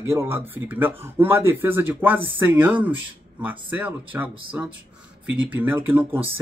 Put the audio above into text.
Ao lado do Felipe Melo, uma defesa de quase 100 anos, Marcelo, Thiago Santos, Felipe Melo, que não consegue.